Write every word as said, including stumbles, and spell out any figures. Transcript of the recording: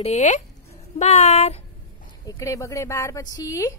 બાર. એકડે બગડે બાર પછી.